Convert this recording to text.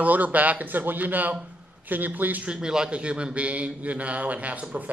Wrote her back and said, well, you know, can you please treat me like a human being, you know, and have some professional.